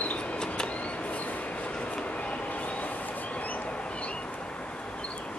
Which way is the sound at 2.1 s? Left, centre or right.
Left.